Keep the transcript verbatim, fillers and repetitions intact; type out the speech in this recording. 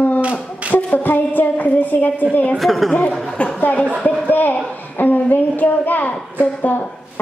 ちょっと体調崩しがちで休んじゃったりしてて、あの勉強がちょっと。